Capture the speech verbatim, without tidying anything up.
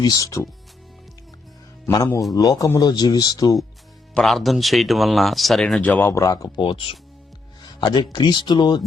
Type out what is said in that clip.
జీవిస్తూ, మనము లోకములో జీవిస్తూ ప్రార్థన చేయటం వలన సరైన జవాబు రాకపోవచ్చు. అదే క్రీస్తులో.